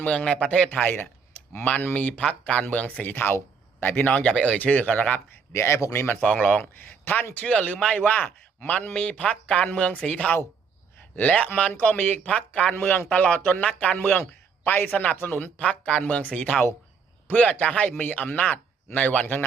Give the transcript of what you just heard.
เมืองในประเทศไทยเนี่ยมันมีพรรคการเมืองสีเทา แต่พี่น้องอย่าไปเอ่ยชื่อเขานะครับ เดี๋ยวไอ้พวกนี้มันฟ้องร้อง ท่านเชื่อหรือไม่ว่ามันมีพรรคการเมืองสีเทา และมันก็มีพรรคการเมืองตลอดจนนักการเมืองไปสนับสนุนพรรคการเมืองสีเทา เพื่อจะให้มีอำนาจในวันข้างหน้า